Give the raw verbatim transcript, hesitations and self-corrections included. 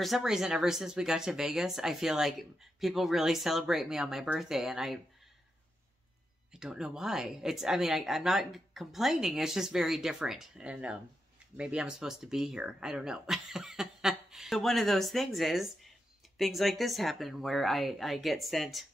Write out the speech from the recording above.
For some reason, ever since we got to Vegas, I feel like people really celebrate me on my birthday, and I, I don't know why. It's, I mean, I, I'm not complaining. It's just very different. And, um, maybe I'm supposed to be here. I don't know. So one of those things is things like this happen where I, I get sent